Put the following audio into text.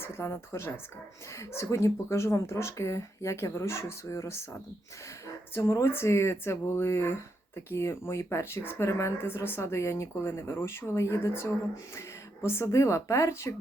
Світлана Тхоржевська. Сьогодні покажу вам трошки, як я вирощую свою розсаду. В цьому році це були такі мої перші експерименти з розсадою, я ніколи не вирощувала її до цього. Посадила перчик.